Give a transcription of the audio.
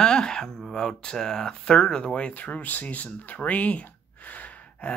I'm about a third of the way through season 3.